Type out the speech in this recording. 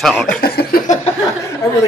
Talk. I really.